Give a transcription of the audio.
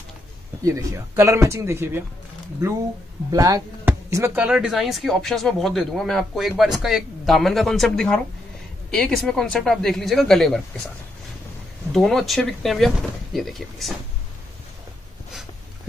ये देखिए colour matching देखिए भैया, ब्लू ब्लैक, इसमें कलर डिजाइन की ऑप्शंस मैं बहुत दे दूंगा। मैं आपको एक बार इसका एक दामन का कॉन्सेप्ट दिखा रहा हूँ, एक इसमें कॉन्सेप्ट आप देख लीजिएगा गले वर्क के साथ, दोनों अच्छे बिकते हैं भैया। ये देखिए पीस।